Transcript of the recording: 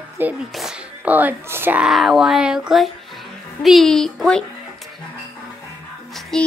เปิดชาวไว้ ดีไว้